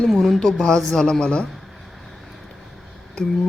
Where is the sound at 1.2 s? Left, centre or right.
Left.